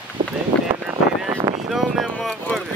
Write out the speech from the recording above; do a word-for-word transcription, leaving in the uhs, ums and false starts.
They damn near made every beat on that motherfucker.